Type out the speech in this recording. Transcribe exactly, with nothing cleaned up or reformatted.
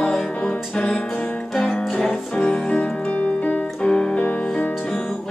I will take you back, Kathleen, to